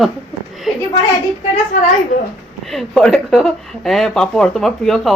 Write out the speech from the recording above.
এটি পরে এডিট করে ছড়াইব। পরে হ্যাঁ, পাপড় তোমার প্রিয় খাবার।